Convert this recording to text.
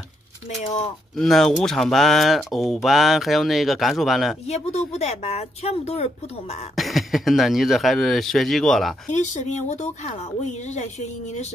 没有。那武昌版、欧版还有那个甘肃版呢？也不都不带版，全部都是普通版。那你这还是学习过了。你的视频我都看了，我一直在学习你的视。